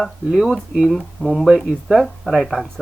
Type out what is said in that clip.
lives in Mumbai is the right answer.